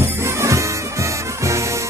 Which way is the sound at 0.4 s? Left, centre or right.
Right.